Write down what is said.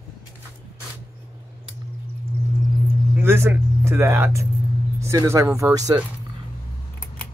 Listen to that as soon as I reverse it.